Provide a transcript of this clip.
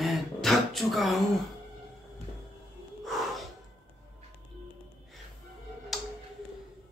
मैं थक चुका हूँ।